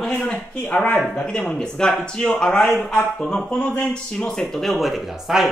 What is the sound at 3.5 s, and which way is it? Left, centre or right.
Speech, left.